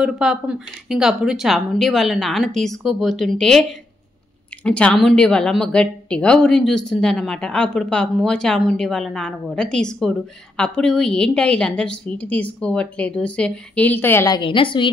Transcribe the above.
పాపం. ఇంకా అప్పుడు చాముండి వాళ్ళ నాన్న తీసుకోబోతుంటే చాముండి వాళ్ళమ్మ గట్టిగా ఊరిని చూస్తుందన్నమాట. అప్పుడు పాపము చాముండి వాళ్ళ నాన్న కూడా తీసుకోడు. అప్పుడు ఏంటా వీళ్ళందరూ స్వీట్ తీసుకోవట్లేదు, వీళ్ళతో ఎలాగైనా స్వీట్.